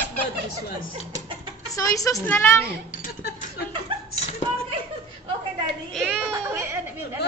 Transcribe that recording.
Bad this one. Soy sauce na lang. Okay, Daddy. Ew. Wait,